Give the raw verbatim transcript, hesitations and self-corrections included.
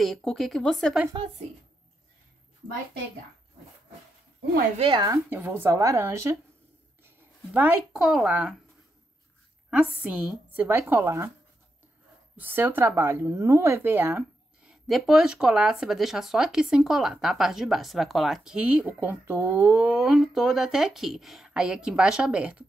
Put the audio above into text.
O que que você vai fazer? Vai pegar um E V A, eu vou usar o laranja, vai colar assim, você vai colar o seu trabalho no E V A. Depois de colar, você vai deixar só aqui sem colar, tá? A parte de baixo, você vai colar aqui o contorno todo até aqui. Aí, aqui embaixo aberto.